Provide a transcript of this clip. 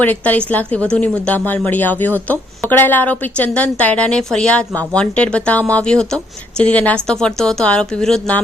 41 લાખથી વધુની મુદ્દામાલ મળી આવ્યો હતો. પકડાયેલા આરોપી ચંદન તાયડાને ફરિયાદમાં વોન્ટેડ બતાવવામાં આવ્યો હતો, જેથી તે નાસતો ફરતો હતો. આરોપી વિરુદ્ધ નામ.